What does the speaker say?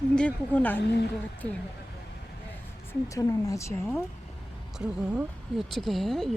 중계국은 아닌 것 같아요. 3,000원 하죠. 그리고 이쪽에.